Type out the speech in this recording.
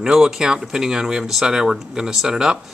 No account, depending on, we haven't decided how we're going to set it up.